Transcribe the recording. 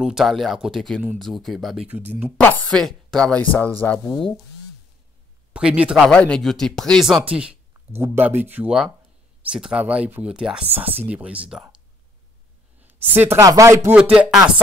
Talè a kote ke nou di w ke Babekyou di nou pap fè travay sal sa pou ou. Premye travay nèg yo te prezante gwoup Babekyou a, se travay pou yo te asasine prezidan. Se travay pou yo te.